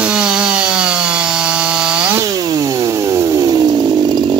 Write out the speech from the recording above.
(no speech)